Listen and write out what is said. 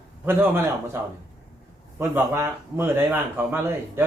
เพิ่นโทรมาแล้วเมื่อเช้านี่ เพิ่นบอกว่ามื้อใดว่างเขามาเลยเดี๋ยว